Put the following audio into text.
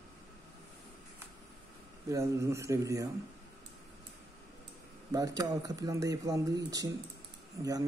Biraz uzun sürebiliyor. Belki arka planda yapılandığı için gelme.